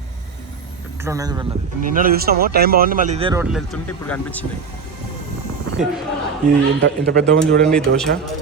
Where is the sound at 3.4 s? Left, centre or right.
Centre.